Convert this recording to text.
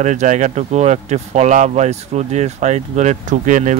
জায়গাটুকু একটি ফলা বা স্ক্রু দিয়ে ফাইন করে ঠুকে নেবে।